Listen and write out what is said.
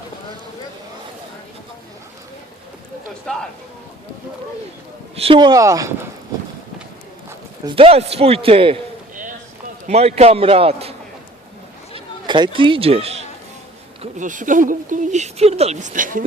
Siema! Здравствуйте! Mój kamrat. Kaj ty idziesz? Kurwa, szukam go, kurwa, gdzieś wpierdolić.